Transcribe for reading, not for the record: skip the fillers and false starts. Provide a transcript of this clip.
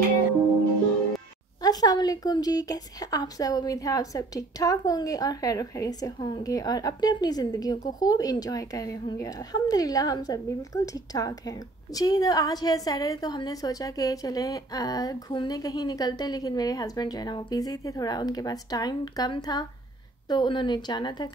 अस्सलाम वालेकुम जी, कैसे हैं आप सब? उम्मीद है आप सब ठीक ठाक होंगे और खैर खैरियत से होंगे और अपनी अपनी ज़िंदगियों को खूब इंजॉय कर रहे होंगे। अल्हम्दुलिल्लाह हम सब भी बिल्कुल ठीक ठाक हैं जी। तो आज है सैटरडे, तो हमने सोचा कि चलें घूमने कहीं निकलते हैं, लेकिन मेरे हस्बैंड जो है ना वो बिज़ी थे थोड़ा, उनके पास टाइम कम था तो उन्होंने जाना था।